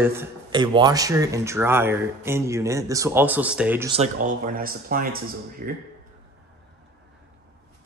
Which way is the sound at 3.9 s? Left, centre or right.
Right.